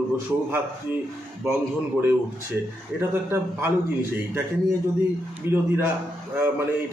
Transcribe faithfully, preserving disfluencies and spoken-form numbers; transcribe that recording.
সৌভ্রাতৃ বন্ধন গড়ে উঠছে, এটা তো একটা ভালো জিনিস। এইটাকে নিয়ে যদি বিরোধীরা মানে।